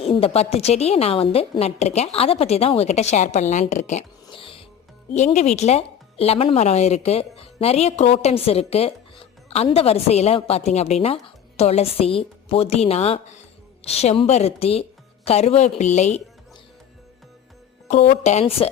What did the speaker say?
இந்த 10 செடியை நான் வந்து நட்டிருக்கேன். அதை பற்றி தான் உங்ககிட்ட ஷேர் பண்ணலான்ட்டு இருக்கேன். எங்கள் வீட்டில் லெமன் மரம் இருக்குது, நிறைய குரோட்டன்ஸ் இருக்குது. அந்த வரிசையில் பார்த்திங்க அப்படின்னா துளசி, புதினா, செம்பருத்தி, கருவேப்பிள்ளை, குரோட்டன்ஸ்.